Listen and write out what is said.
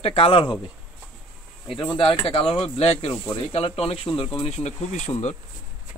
একটা কালার হবে এটার মধ্যে, আরেকটা কালার হবে ব্ল্যাকের উপরে। এই কালারটা অনেক সুন্দর, কম্বিনেশনটা খুবই সুন্দর।